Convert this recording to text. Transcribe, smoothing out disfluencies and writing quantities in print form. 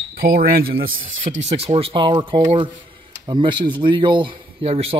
Kohler engine. This is 56 horsepower Kohler, emissions legal. You have yourself